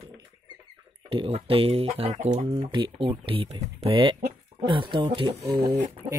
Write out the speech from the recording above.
DOT kalkun, DOD bebek, atau DOE.